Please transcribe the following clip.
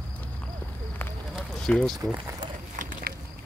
Sziasztok!